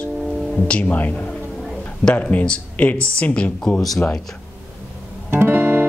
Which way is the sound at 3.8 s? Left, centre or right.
Centre.